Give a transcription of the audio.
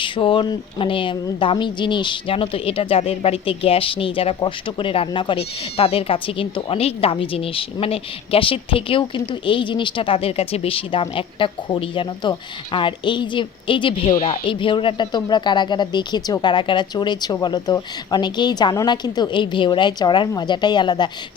ভীষণ মানে দামি জিনিস জানো তো এটা। যাদের বাড়িতে গ্যাস নেই, যারা কষ্ট করে রান্না করে, তাদের কাছে কিন্তু অনেক দামি জিনিস। মানে গ্যাসের থেকেও কিন্তু এই জিনিসটা তাদের কাছে বেশি দাম, একটা খড়ি, জানো তো। আর এই যে ভেওড়া, এই ভেওড়াটা তোমরা কারা কারা দেখেছো, কারা কারা চড়েছো বলো তো? অনেকেই জানো না, কিন্তু এই ভেওড়ায় চড়ার মজাটাই আলাদা।